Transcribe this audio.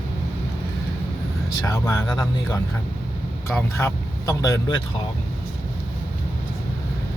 เช้ามาก็ต้องนี่ก่อนครับ กองทัพต้องเดินด้วยท้อง